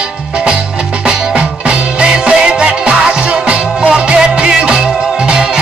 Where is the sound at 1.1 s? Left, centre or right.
Centre.